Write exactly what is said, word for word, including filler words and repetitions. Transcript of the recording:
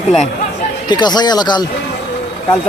ते कसा गेला काल? कालचा.